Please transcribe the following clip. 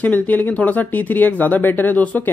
मिलती है, लेकिन थोड़ा सा T3X ज़्यादा बेटर है दोस्तों।